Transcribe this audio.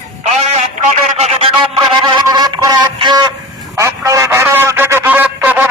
তাই আপনাদের কাছে বিনম্রভাবে অনুরোধ করা হচ্ছে, আপনারা গাড়োয়াল থেকে দূরত্ব।